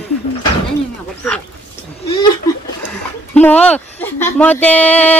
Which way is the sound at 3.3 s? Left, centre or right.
Centre.